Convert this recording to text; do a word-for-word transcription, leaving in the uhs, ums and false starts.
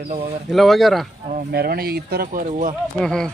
ಎಲ್ಲ ಹೋಗಾರ. ಇಲ್ಲ ಹೋಗ್ಯಾರ. ಮೆರವಣಿಗೆ ಇತ್ತರಕ್ಕೆ ಹೋಗ್ರಿ ಹೂವು. ಹಾಂ ಹಾಂ.